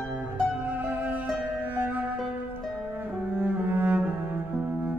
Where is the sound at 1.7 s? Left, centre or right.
Right.